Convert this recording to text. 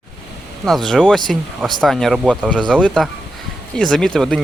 У нас вже осінь, остання робота вже залита. І замітив один.